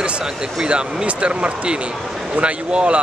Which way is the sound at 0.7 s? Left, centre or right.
Right.